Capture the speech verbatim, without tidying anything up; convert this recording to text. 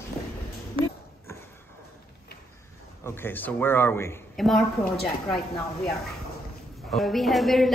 Okay, so where are we? M R project right now we are. Uh, we have very